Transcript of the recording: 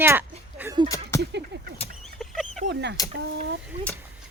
เนี่ย พูดน่ะ